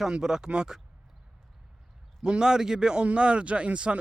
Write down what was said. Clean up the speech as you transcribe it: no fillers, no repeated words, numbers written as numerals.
Bırakmak. Bunlar gibi onlarca insan.